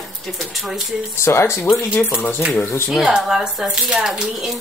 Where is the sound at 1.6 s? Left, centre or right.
Left.